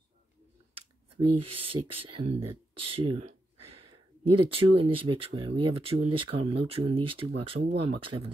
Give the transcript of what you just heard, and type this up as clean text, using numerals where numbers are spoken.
3, 6, and the 2. Need a 2 in this big square. We have a 2 in this column, no 2 in these two boxes. So 1 box left.